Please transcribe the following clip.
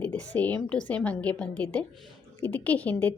Same to same ಹಾಗೆ ಬಂದಿದೆ. ಇದಕ್ಕೆ ಹಿಂದೆ.